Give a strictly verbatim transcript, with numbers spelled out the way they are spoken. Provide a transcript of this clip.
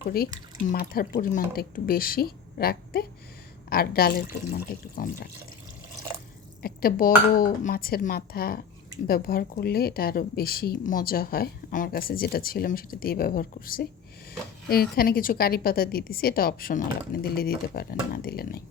করি মাথার পরিমাণটা একটু বেশি রাখতে আর ডালের পরিমাণটা একটু কম রাখতে। একটা বড় মাছের মাথা ব্যবহার করলে এটা আরও বেশি মজা হয়। আমার কাছে যেটা ছিল আমি সেটা দিয়ে ব্যবহার করছি। এখানে কিছু কারি পাতা দিয়ে দিছি, এটা অপশনাল, আপনি দিলে দিতে পারেন, না দিলে নাই।